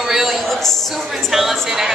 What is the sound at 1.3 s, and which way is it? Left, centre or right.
Speech, centre.